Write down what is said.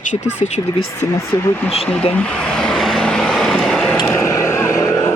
Чи 1200 на сьогоднішній день.